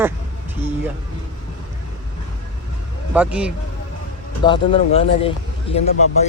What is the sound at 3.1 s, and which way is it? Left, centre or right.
Speech, centre.